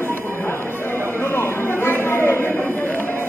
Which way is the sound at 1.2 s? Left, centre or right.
Left.